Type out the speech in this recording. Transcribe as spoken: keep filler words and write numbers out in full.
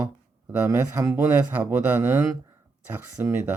그 다음에 삼분의 사보다는 작습니다.